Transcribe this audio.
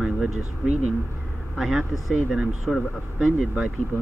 Religious reading, I have to say that I'm sort of offended by people.